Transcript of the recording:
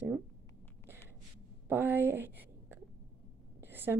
Soon. By, I think, December.